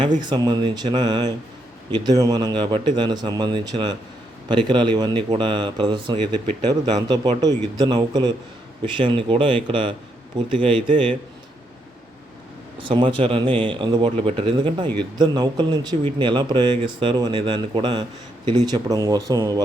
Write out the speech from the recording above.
నేవీకి సంబంధించిన యుద్ధ విమానం కాబట్టి దానికి సంబంధించిన పరికరాలు ఇవన్నీ కూడా ప్రదర్శనకు అయితే పెట్టారు. దాంతోపాటు యుద్ధ నౌకల విషయాన్ని కూడా ఇక్కడ పూర్తిగా అయితే సమాచారాన్ని అందుబాటులో పెట్టారు. ఎందుకంటే ఆ యుద్ధ నౌకల నుంచి వీటిని ఎలా ప్రయోగిస్తారు అనే దాన్ని కూడా తెలియచెప్పడం కోసం.